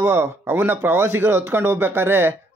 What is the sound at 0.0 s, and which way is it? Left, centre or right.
Speech, right.